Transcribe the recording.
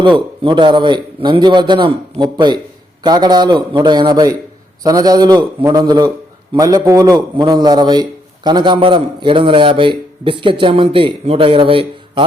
160, నందివర్ధనం 30, కాకడాలు 180, సన్నజాజులు 300, మల్లె పువ్వులు 360, కనకాంబరం 750, బిస్కెట్ చామంతి 120.